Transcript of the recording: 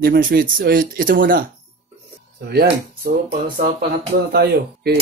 Dimmer switch. So, ito muna. So, yan. So, sa pangatlo na tayo. Okay.